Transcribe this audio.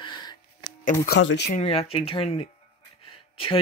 It will cause a chain reaction, turn.